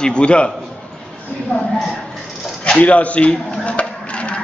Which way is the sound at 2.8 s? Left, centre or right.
Left.